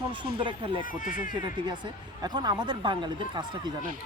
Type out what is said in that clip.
সুন্দর একটা লেক করতেছে, সেটা ঠিক আছে। এখন আমাদের বাঙালিদের কাজটা কি জানেন?